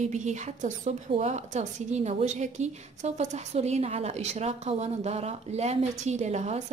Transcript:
به حتى الصبح وتغسلين وجهك، سوف تحصلين على إشراقة ونضارة لا مثيل لها.